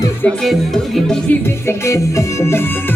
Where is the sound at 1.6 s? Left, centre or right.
Left.